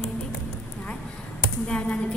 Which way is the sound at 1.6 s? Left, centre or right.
Centre.